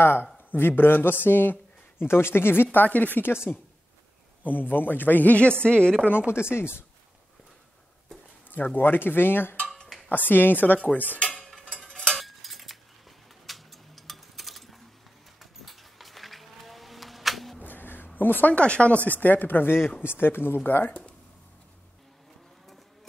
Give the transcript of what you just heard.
Vibrando assim. Então a gente tem que evitar que ele fique assim. A gente vai enrijecer ele para não acontecer isso. E agora é que vem a ciência da coisa. Vamos só encaixar nosso step para ver o step no lugar.